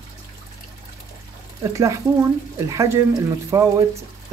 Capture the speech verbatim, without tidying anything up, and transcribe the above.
تلاحظون الحجم المتفاوت.